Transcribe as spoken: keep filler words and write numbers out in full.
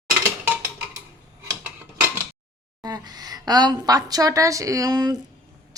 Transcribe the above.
হ্যাঁ, পাঁচ ছটা।